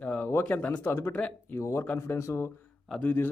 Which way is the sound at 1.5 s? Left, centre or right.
Left.